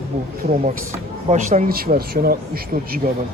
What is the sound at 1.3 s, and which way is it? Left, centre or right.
Speech, right.